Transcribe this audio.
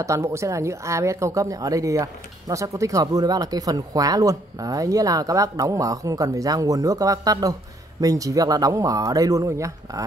Toàn bộ sẽ là nhựa ABS cao cấp nhé. Ở đây thì nó sẽ có tích hợp luôn các bác là cái phần khóa luôn. Đấy, nghĩa là các bác đóng mở không cần phải ra nguồn nước các bác tắt đâu. Mình chỉ việc là đóng mở ở đây luôn rồi nhá. Đấy.